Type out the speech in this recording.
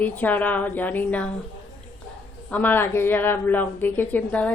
ছাড়া জানি না। আমার আগে যারা ব্লগ দেখেছেন তারা।